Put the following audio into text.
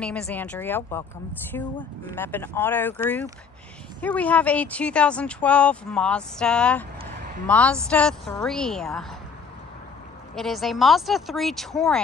Name is Andrea. Welcome to Mebane Auto Group. Here we have a 2012 Mazda 3. It is a Mazda 3 Touring.